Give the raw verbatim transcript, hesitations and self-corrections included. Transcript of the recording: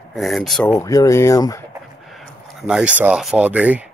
And so here I am, a nice uh, fall day.